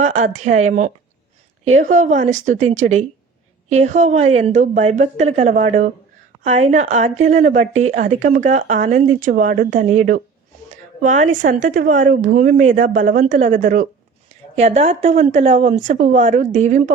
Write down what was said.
అధ్యాయము. యెహోవాను స్తుతించుడి. యెహోవా యందు భయభక్తులు గలవాడు, ఆయన ఆజ్ఞలను బట్టి అధికముగా ఆనందించువాడు ధన్యుడు. వాని సంతతి వారు భూమి మీద బలవంతులగుదురు. యథార్థవంతుల వంశపు వారు దీవింప.